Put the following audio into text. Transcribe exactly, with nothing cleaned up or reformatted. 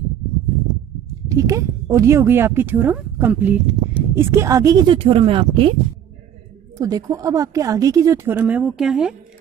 ठीक है, और ये हो गई आपकी थ्योरम कंप्लीट। इसके आगे की जो थ्योरम है आपके, तो देखो अब आपके आगे की जो थ्योरम है वो क्या है।